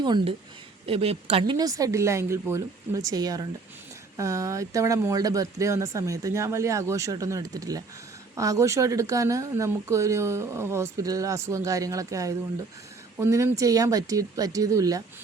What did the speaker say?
കൊണ്ട് കണ്ടിന്യൂസ് ആയിട്ടില്ല എങ്കിൽ പോലും നമ്മൾ ചെയ്യാറുണ്ട്. ഇത്തവണ മോളുടെ ബർത്ത്ഡേ വന്ന സമയത്ത് ഞാൻ വലിയ ആഘോഷമായിട്ടൊന്നും എടുത്തിട്ടില്ല. ആഘോഷമായിട്ട് എടുക്കാൻ നമുക്കൊരു ഹോസ്പിറ്റൽ അസുഖം കാര്യങ്ങളൊക്കെ ആയതുകൊണ്ട് ഒന്നിനും ചെയ്യാൻ പറ്റിയതുമില്ല.